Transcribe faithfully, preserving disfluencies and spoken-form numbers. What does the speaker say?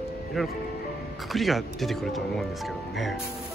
いろいろくくりが出てくると思うんですけどもね。